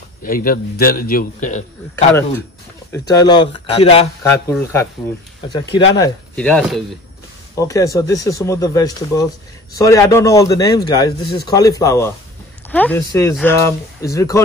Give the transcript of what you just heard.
এইটা কারল। এটা হলো ক্ষীরা। কাকুর, কাকুর। আচ্ছা, ক্ষীরা নাই? ক্ষীরা আছে ওই যে। Okay, so this is some of the vegetables. Sorry, I don't know all the names, guys. This is cauliflower. Huh? This is recording.